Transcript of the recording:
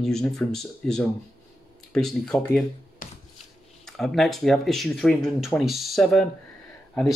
Using it for his own. Basically copying. Up next we have issue 327, and this